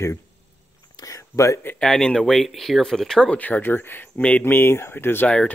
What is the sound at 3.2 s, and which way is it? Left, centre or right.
Speech, left.